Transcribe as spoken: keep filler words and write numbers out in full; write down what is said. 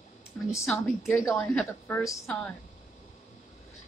When you saw me giggling at the first time.